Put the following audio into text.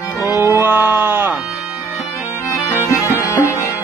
Owa.